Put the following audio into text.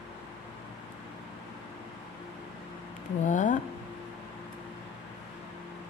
Dua.